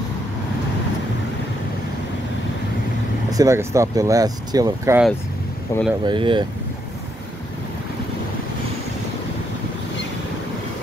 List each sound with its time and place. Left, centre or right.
3.3 s speech: centre
5.7 s speech: centre
6.0 s speech: centre